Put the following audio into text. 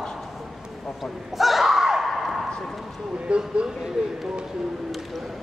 Oh fuck.